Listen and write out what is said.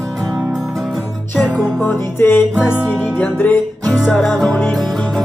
Cerco un po' di te, testi di De André, ci saranno lividi di